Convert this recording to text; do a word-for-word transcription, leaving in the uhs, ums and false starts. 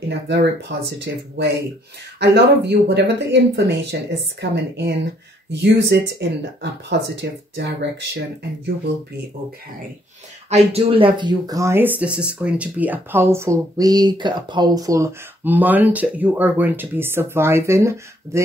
In a very positive way. A lot of you, whatever the information is coming in, use it in a positive direction and you will be okay. I do love you guys. This is going to be a powerful week, a powerful month. You are going to be surviving.